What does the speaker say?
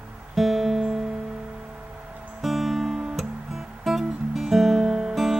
(no speech)